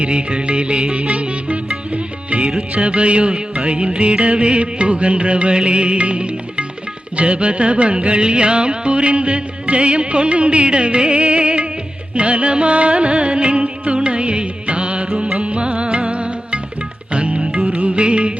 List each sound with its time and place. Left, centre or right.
0.0 s music: right